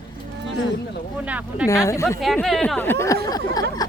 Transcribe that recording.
คุณน่ะ คุณน่ะ กะสิเบิดแผงเลยเนาะ